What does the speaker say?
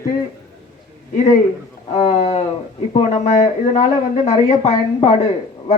இதை இப்போ நம்ம இதனால வந்து நிறைய பயன்பாடு.